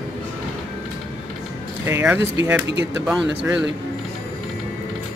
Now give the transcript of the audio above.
Hey, I'll just be happy to get the bonus, really.